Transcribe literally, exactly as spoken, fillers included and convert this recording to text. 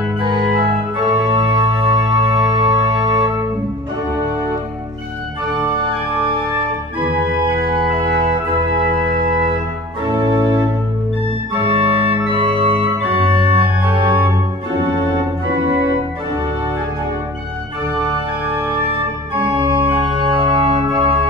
(no speech)